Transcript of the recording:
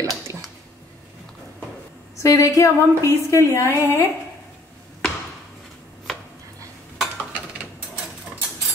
लाती हूँ। सो ये देखिए अब हम पीस के ले आए हैं।